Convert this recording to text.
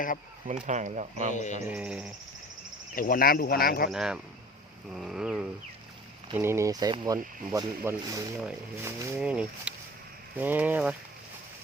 ครับ มันห่างแล้วมาหมดแล้ว เออ ไอหัวน้ำดูหัวน้ำครับ หัวน้ำ นี่ใส่บอลบอลบอลบอลหน่อยนี่ แน่ปะ